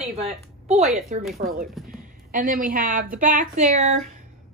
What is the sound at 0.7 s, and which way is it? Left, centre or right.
Speech, centre.